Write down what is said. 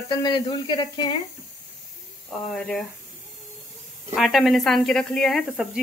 बर्तन मैंने धुल के रखे हैं और आटा मैंने सान के रख लिया है, तो सब्जी।